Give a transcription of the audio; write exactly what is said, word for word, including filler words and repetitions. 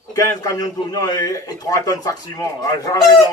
quinze camions de tournant et, et trois tonnes de sac ciment. Ah, jamais.